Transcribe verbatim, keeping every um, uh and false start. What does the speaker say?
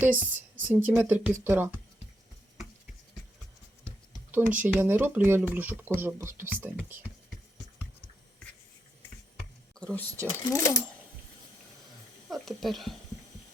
Десь сантиметр півтора. Тоньше я не роблю, я люблю, щоб коржик був товстенький. Розтягнула. А тепер.